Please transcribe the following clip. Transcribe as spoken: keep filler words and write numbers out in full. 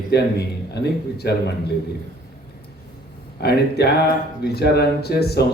नेत्यांनी अनेक विचार मांडलेले आणि त्या विचारांचे.